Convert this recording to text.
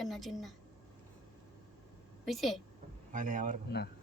না জিন্না হইছে? হয় নাই আবার। না।